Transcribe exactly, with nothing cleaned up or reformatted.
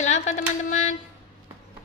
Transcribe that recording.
Apa teman-teman?